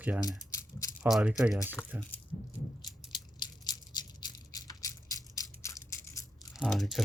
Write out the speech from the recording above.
Yani. Harika gerçekten. Harika.